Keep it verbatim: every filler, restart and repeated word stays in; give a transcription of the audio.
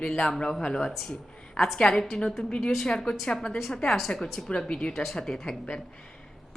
আলহামদুলিল্লাহ আমরাও ভালো আছি। আজকে আরেকটি নতুন ভিডিও শেয়ার করছি আপনাদের সাথে, আশা করছি পুরো ভিডিওটার সাথে থাকবেন।